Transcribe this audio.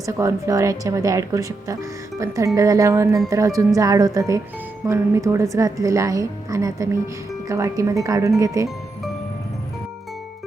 Cornflower याच्यामध्ये add करू शकता, पण थंड झाल्यावर नंतर अजून जाड होतं ते, म्हणून मी थोडंच घातलेलं आहे. आणि आता मी एका वाटीमध्ये काढून घेते.